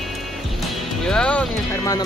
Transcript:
Cuidado, mi hermano.